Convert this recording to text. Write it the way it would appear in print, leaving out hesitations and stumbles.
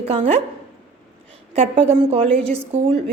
இருக்காங்க. Karpagam college school.